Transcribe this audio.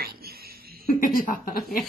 Good job.